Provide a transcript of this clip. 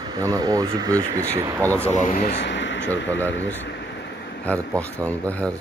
Yəni o özü böyük bir şeydir. Balacalarımız, körpələrimiz hər baxanda, hər